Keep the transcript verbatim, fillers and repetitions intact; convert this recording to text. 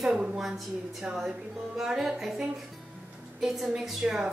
If I would want to tell other people about it, I think it's a mixture of.